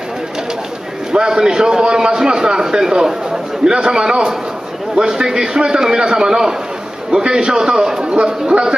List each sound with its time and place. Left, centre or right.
1.1 s a man's voice: centre